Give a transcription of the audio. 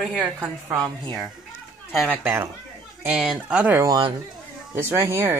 Right here comes from here, Titamax Battle. And other one is right here.